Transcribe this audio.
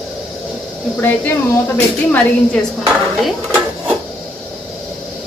ఇప్పుడైతే మూత పెట్టి మరిగించేసుకుందామండి.